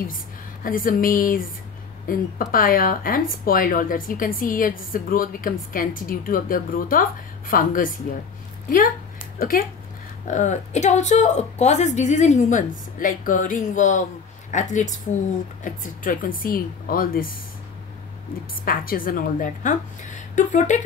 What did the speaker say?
And this is a maize and papaya and spoiled all that. So you can see here this growth becomes scanty due to the growth of fungus here. Clear? Okay. It also causes disease in humans like ringworm, athlete's foot, etc. You can see all this patches and all that, huh? To protect